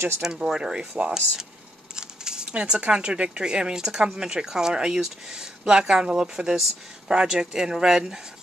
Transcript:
Just embroidery floss. And it's a contradictory, I mean, it's a complementary color. I used black envelope for this project and red.